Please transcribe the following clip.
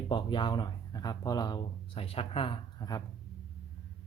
ปอกยาวหน่อยนะครับ เพราะเราใส่ชัก5นะครับ